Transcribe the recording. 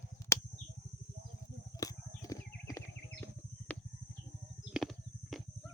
(no speech)